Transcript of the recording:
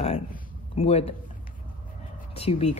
Wood to be.